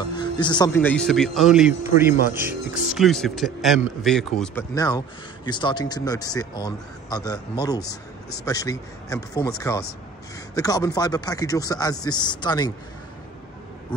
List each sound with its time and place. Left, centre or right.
0.0 s music: centre
0.7 s a man's voice: centre
4.7 s speech: centre